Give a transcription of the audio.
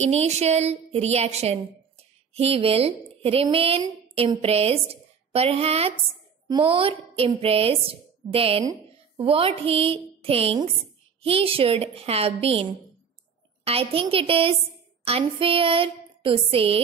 initial reaction. He will remain impressed, perhaps more impressed than what he thinks he should have been. I think it is unfair to say.